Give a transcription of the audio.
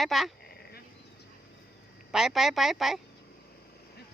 ไป ไป ไป ไป ไป